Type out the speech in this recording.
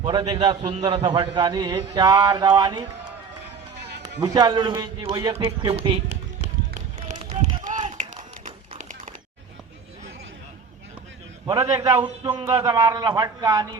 परत एकदा सुंदर असा फटका आणि हे 4 धावा आणि विशाल लुडबेंची वैयक्तिक 50. परत एकदा उत्तुंग असा मारलेला फटका आणि.